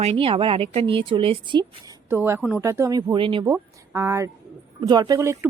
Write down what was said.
হয়নি, আবার আরেকটা নিয়ে চলে এসেছি। তো এখন ওটা তো আমি ভরে নেব। আর জলপাইগুলো একটু।